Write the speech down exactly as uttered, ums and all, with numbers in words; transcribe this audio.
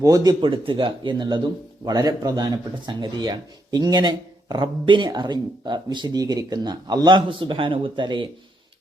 ബോധ്യപ്പെടുത്തുക എന്നുള്ളതും വളരെ പ്രധാനപ്പെട്ട സംഗതിയാണ്. ഇങ്ങനെ റബ്ബിനെ അറി വിശദീകരിക്കുന്ന, അള്ളാഹു സുബ്ഹാനഹു വതആലയെ.